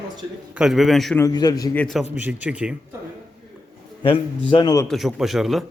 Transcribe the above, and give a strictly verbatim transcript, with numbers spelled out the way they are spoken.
Kadir Bey, ben şunu güzel bir şekilde, etraflı bir şekilde çekeyim. Hem dizayn olarak da çok başarılı.